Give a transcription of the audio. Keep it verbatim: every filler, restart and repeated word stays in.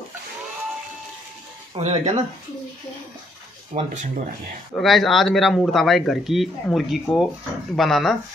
होने लग गया ना, वन परसेंट हो रहा है। तो गाइस आज मेरा मूड था भाई घर की मुर्गी को बनाना।